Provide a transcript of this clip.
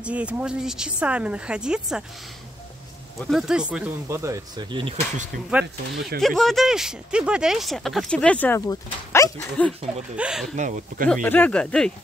Можно здесь часами находиться. Вот ну, это какой-то он бодается. Я не хочу с ним бодаться, он очень Ты бодаешься? Ты бодаешься? А как тебя зовут? Ай! Вот, видишь, он бодается. Вот на, вот покорми. Ну, рога, дай.